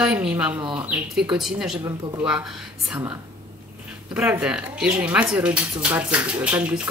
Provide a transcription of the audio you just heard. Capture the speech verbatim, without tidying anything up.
Daj mi, mamo, dwie godziny, żebym pobyła sama. Naprawdę, jeżeli macie rodziców bardzo tak blisko